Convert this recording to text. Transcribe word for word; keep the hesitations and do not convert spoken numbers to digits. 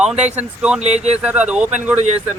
Foundation stone లే చేశారు, అది ఓపెన్ కూడా చేశారు.